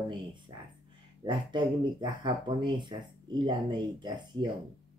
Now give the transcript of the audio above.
Las técnicas japonesas y la meditación.